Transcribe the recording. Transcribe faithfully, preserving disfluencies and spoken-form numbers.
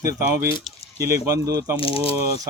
ತಾವು ಭೀ ಇಲ್ಲಿಗೆ ಬಂದು ತಮ್ಮ.